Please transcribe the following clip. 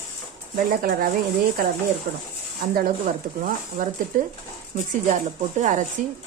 வெள்ளை கலராகவே இதே கலர்லேயே இருக்கணும். அந்த அளவுக்கு வறுத்துக்கணும். வறுத்துட்டு மிக்சி ஜாரில் போட்டு அரைச்சி.